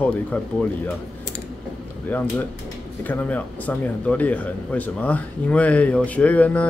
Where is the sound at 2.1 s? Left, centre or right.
Centre.